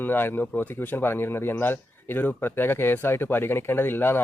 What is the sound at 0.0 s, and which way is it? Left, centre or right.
A man's voice, left.